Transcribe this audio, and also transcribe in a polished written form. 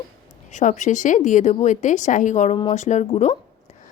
সবশেষে দিয়ে দেবো এতে শাহি গরম মশলার গুঁড়ো।